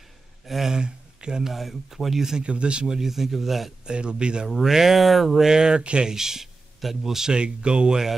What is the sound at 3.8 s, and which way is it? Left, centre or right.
Speech, right.